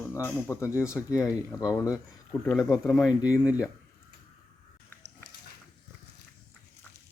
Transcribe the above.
35 ദിവസമൊക്കെ ആയി. അപ്പോൾ അവൾ കുട്ടികളെ ഇപ്പോൾ അത്ര മൈൻഡ് ചെയ്യുന്നില്ല.